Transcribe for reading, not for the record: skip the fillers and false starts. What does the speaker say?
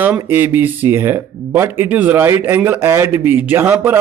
नाम ABC है, but it is right angle at B, जहां पर।